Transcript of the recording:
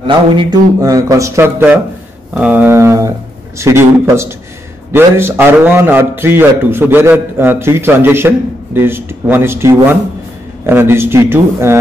Now we need to construct the schedule first. There is R1, R3, R2. So there are three transactions. This one is T1 and this is T2.